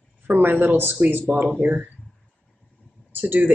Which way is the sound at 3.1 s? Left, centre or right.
Right.